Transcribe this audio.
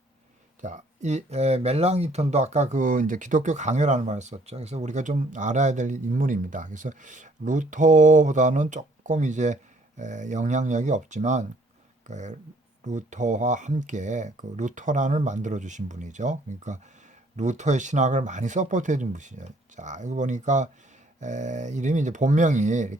자, 이 멜랑히톤도 아까 그 이제 기독교 강요라는 말을 썼죠. 그래서 우리가 좀 알아야 될 인물입니다. 그래서 루터보다는 조금 이제 영향력이 없지만 그 루터와 함께 그 Lutheran을 만들어 주신 분이죠. 그러니까 루터의 신학을 많이 서포트해 준 분이죠. 자, 여기 보니까 이름이 이제 본명이.